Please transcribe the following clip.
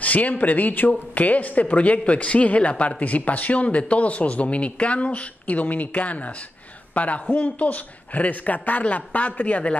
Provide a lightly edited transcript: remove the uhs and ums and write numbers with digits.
Siempre he dicho que este proyecto exige la participación de todos los dominicanos y dominicanas para juntos rescatar la patria de la